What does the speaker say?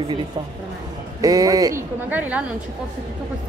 Sì, sicuramente. Poi ti dico, magari là non ci fosse tutto questo.